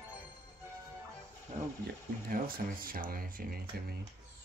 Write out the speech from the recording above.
Oh, yeah, that was challenging to me.